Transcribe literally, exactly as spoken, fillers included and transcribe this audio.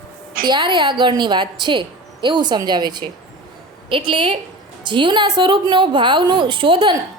ત્યારે આગળની વાત છે એવું સમજાવે છે. એટલે જીવના સ્વરૂપનો ભાવનું શોધન.